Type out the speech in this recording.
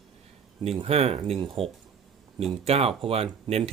15 16 19 เพราะว่าเน้น